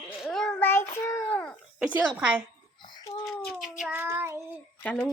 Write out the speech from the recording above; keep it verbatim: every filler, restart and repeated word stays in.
ไปชื่อ ไปชื่อกับใคร ชื่อลอย กับลุง